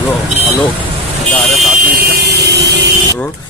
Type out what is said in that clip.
आलोक आ रहा है साथ में इसका। रोड।